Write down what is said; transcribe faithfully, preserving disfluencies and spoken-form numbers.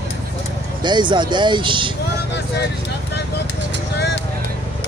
dez a dez.